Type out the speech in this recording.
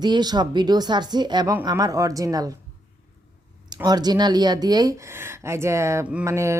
দিয়ে সব ভিডিও ছাড়ছি এবং আমার অরিজিনাল ইয়া দিয়েই এই যে মানে।